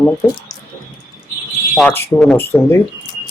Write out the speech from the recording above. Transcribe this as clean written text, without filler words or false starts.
మనకు AUX 2 అని వస్తుంది.